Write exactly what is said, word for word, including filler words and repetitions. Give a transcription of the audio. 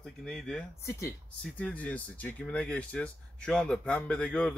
Neydi? Stil. Stil cinsi çekimine geçeceğiz. Şu anda pembede gördüğünüz.